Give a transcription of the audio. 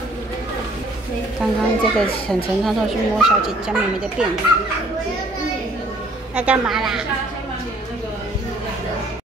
刚刚这个晨晨偷偷去摸小姐姐妹妹的辫子，要干嘛啦？